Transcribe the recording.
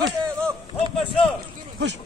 Koş.